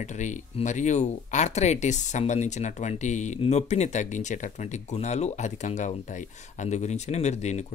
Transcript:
మరియు ఆర్థరైటిస్ సంబంధించినటువంటి నొప్పిని తగ్గించేటటువంటి గుణాలు అధికంగా ఉంటాయి. అందు గురించి మీరు దీన్ని కూడా.